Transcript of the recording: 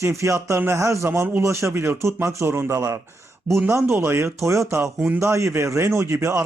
Fiyatlarını her zaman ulaşabilir tutmak zorundalar. Bundan dolayı Toyota, Hyundai ve Renault gibi